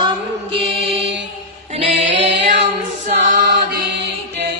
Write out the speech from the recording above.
Ki ne ong sadi.